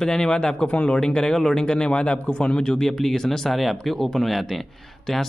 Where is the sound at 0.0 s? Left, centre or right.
Centre.